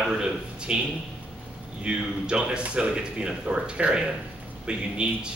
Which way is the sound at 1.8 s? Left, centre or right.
Centre.